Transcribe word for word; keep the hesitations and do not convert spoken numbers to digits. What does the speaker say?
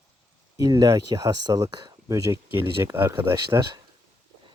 İlla ki hastalık, böcek gelecek arkadaşlar.